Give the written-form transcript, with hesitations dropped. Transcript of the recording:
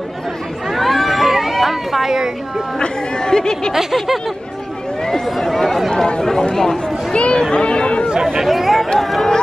I'm fired.